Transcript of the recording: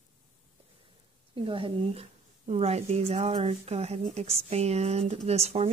We can go ahead and write these out, or go ahead and expand this formula.